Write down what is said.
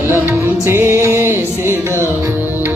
చేసెదవు.